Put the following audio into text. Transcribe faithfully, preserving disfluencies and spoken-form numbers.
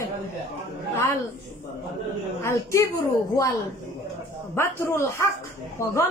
আল আল কিবরু হুয়াল বাতরুল হক।